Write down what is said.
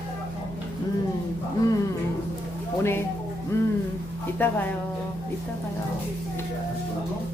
오네. 이따 봐요. 이따 봐요.